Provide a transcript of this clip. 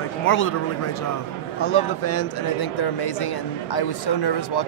Marvel did a really great job. I love the fans, and I think they're amazing, and I was so nervous walking.